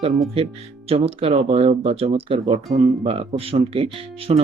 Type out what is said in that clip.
মুখের চমৎকার অবয়ব বা চমৎকার গঠন বা আকর্ষণকে সোনা।